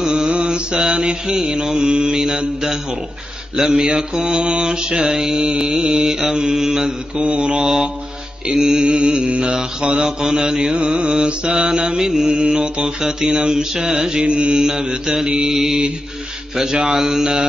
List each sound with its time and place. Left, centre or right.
0.0 s mantra: centre
7.2 s mantra: right
10.8 s mantra: right
13.0 s mantra: centre
15.5 s mantra: centre